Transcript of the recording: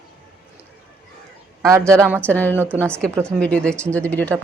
আর যারা আমার চ্যানেলে নতুন, আজকে প্রথম ভিডিও দেখছেন, যদি ভিডিওটা